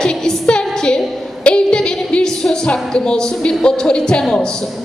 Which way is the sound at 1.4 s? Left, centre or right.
Centre.